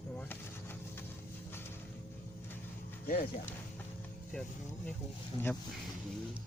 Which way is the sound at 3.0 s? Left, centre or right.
Left.